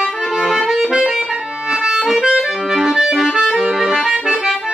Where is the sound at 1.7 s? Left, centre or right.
Centre.